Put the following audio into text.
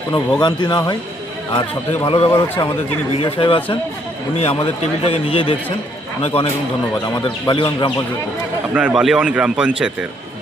কোনো ভোগান্তি না হয়। আর সবথেকে ভালো ব্যাপার হচ্ছে আমাদের যিনি বিডিও সাহেব আছেন, উনি আমাদের টেবিলটাকে নিজেই দেখছেন। অনেক অনেক ধন্যবাদ আমাদের বালিয়ান গ্রাম পঞ্চায়েত পক্ষ থেকে। আপনার বালিয়ান গ্রাম পঞ্চায়েতের।